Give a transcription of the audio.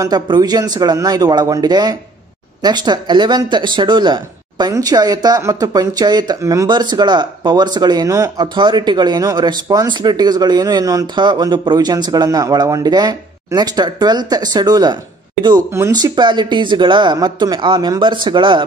ಅಂತ ಪ್ರೊವಿಷನ್ಸ್ಗಳನ್ನು ಇದು ಒಳಗೊಂಡಿದೆ. Next 11th schedule, panchayat ಮತ್ತು ಪಂಚಾಯತ್ ಮೆಂಬರ್ಸ್ಗಳ ಪವರ್ಸ್ಗಳೇನು, ಅಥಾರಿಟಿಗಳೇನು, ರೆಸ್ಪಾನ್ಸಿಬಿಲಿಟೀಸ್ಗಳೇನು ಎನ್ನುವಂತಹ ಒಂದು ಪ್ರೊವಿಷನ್ಸ್ಗಳನ್ನು ಒಳಗೊಂಡಿದೆ. Next 12th schedule, ಇದು ಮುನ್ಸಿಪಾಲಿಟೀಸ್ಗಳ ಮತ್ತು ಆ ಮೆಂಬರ್ಸ್ಗಳ